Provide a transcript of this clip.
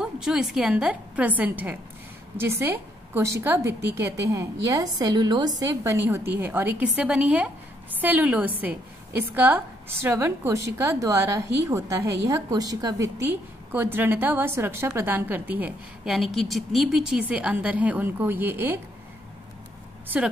जो इसके अंदर प्रेजेंट है, जिसे कोशिका भित्ति कहते हैं। यह सेलुलोज से बनी होती है। और ये किससे बनी है? सेलुलोज से। इसका स्रवण कोशिका द्वारा ही होता है। यह कोशिका भित्ति को दृढ़ता व सुरक्षा प्रदान करती है, यानी कि जितनी भी चीजें अंदर हैं उनको ये एक सुरक्षा।